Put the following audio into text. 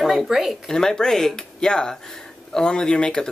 It might break. And it might break, yeah. Along with your makeup.